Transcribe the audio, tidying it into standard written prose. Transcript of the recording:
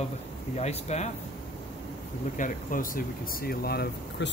Of the ice bath. If we look at it closely, we can see a lot of crystals.